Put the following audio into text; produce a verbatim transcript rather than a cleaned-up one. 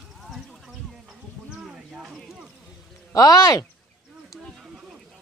Ơi.